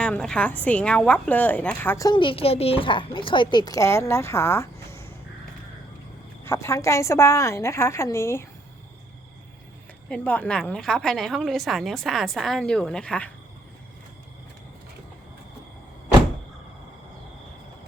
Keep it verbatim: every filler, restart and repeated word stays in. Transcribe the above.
ามนะคะ สีเงาวับเลยนะคะ เครื่องดีเกียร์ดีค่ะ ไม่เคยติดแก๊สนะคะ ขับทางไกลสบายนะคะคันนี้ เป็นเบาะหนังนะคะ ภายในห้องโดยสารยังสะอาดสะอ้านอยู่นะคะ